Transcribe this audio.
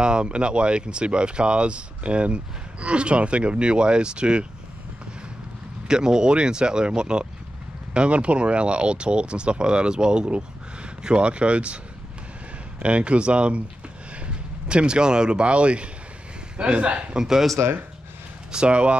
And that way you can see both cars, and just trying to think of new ways to get more audience out there and whatnot. And I'm going to put them around like old toilets and stuff like that as well, little QR codes. And because Tim's going over to Bali Thursday. On Thursday. So.